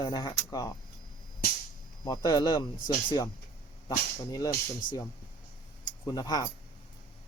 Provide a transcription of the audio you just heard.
นะฮะก็ มอเตอร์เริ่มเสื่อมๆนะตัวนี้เริ่มเสื่อมๆคุณภาพ